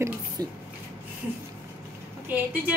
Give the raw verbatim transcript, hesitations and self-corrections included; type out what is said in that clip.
Okay, itu je.